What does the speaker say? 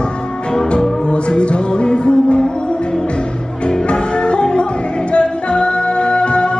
何時才父母空虛像。